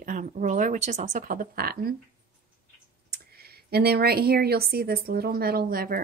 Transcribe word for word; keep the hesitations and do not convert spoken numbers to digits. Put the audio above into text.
um, roller, which is also called the platen. And then right here, you'll see this little metal lever.